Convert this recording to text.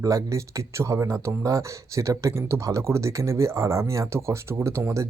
Black list কিচ্ছু হবে না। তোমরা সেট আপটা কিন্তু ভালো করে দেখে নেবে। আর আমি এত কষ্ট করে তোমাদের।